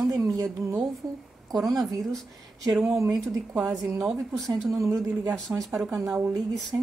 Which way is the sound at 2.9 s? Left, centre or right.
Right.